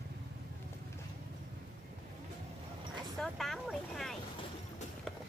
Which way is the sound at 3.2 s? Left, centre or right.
Centre.